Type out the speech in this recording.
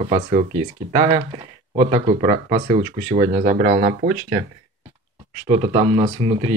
Посылки из Китая. Вот такую посылочку сегодня забрал на почте. Что-то там у нас внутри.